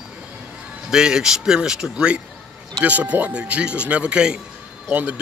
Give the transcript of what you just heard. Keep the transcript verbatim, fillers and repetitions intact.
They experienced a great disappointment. Jesus never came on the